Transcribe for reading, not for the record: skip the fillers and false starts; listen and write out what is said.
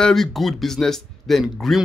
Very good business. Then green.